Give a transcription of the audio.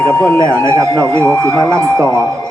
กับพ้นแล้วนะครับ นอกวิหกสิมาล่ำต่อ